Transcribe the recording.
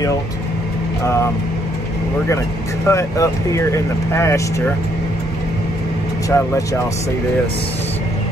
We're gonna cut up here in the pasture. Try to let y'all see this.